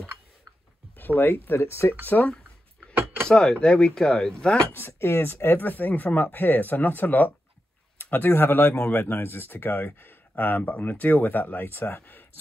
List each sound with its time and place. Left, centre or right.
0.9 s speech: left
2.9 s cutlery: right
3.3 s speech: centre
4.7 s speech: left